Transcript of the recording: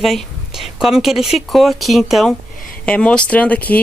Como que ele ficou aqui, então, mostrando aqui.